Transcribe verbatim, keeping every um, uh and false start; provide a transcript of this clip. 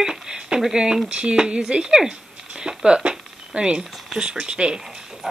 And we're going to use it here. But, I mean, just for today.